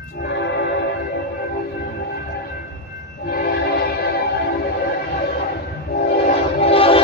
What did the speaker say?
(no speech)